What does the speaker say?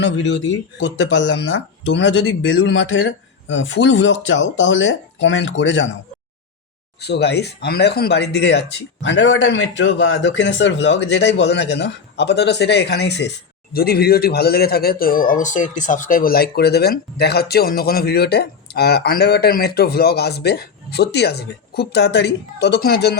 ভিডিওটি করতে পারলাম না। তোমরা যদি বেলুড় মাঠের ফুল ভ্লগ চাও তাহলে কমেন্ট করে জানাও। সো গাইস, আমরা এখন বাড়ির দিকে যাচ্ছি। Under water metro বা দক্ষিণেশ্বর ভ্লগ যেটাই বলো না কেন, আপাতত সেটা এখানেই শেষ। যদি ভিডিওটি ভালো লেগে থাকে তো অবশ্যই একটি সাবস্ক্রাইব ও লাইক করে দেবেন। দেখা হচ্ছে অন্য কোনো ভিডিওতে। আর under water metro vlog আসবে, সত্যি আসবে খুব তাড়াতাড়ি। ততক্ষণের জন্য।